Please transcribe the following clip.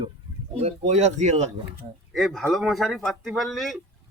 কই আর দিয়ে লাগবে না। এই ভালো মশারি পাততে পারলি।